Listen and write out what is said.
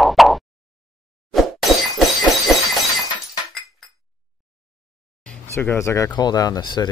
So guys, I got called out in the city.